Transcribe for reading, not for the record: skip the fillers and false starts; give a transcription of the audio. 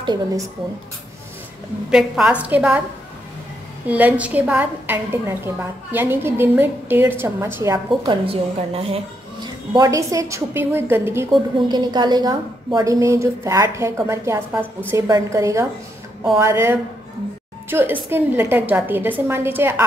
Table spoon breakfast के बाद, lunch के बाद एंड डिनर के बाद, यानी कि दिन में 1.5 चम्मच ये आपको कंज्यूम करना है। बॉडी से छुपी हुई गंदगी को ढूंढ के निकालेगा, बॉडी में जो फैट है कमर के आसपास उसे बर्न करेगा और जो स्किन लटक जाती है, जैसे मान लीजिए।